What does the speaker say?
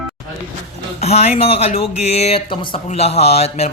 Hi mga kalugit! Kamusta pong lahat? Meron